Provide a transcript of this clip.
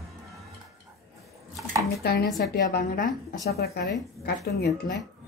मी तळण्यासाठी हा बांगडा अशा प्रकारे काटून घेतलाय.